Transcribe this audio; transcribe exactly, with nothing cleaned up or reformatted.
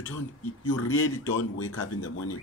Don't you really don't wake up in the morning.